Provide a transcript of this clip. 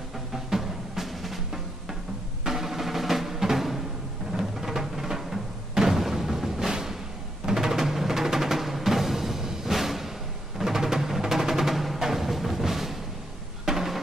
(no speech)